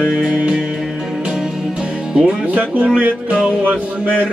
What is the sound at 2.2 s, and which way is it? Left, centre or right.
Music, right.